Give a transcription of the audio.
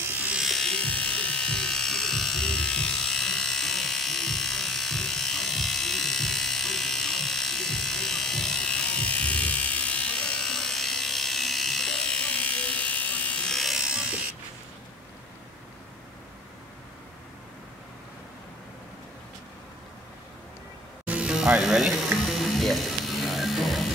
All right, you ready? Yeah. All right, cool.